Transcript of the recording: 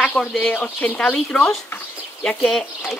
Sacos de 80 litros, ya que